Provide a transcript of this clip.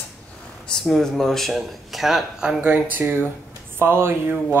Smooth motion. Cat, I'm going to follow you.